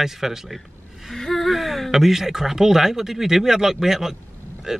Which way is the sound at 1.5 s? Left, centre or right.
Centre.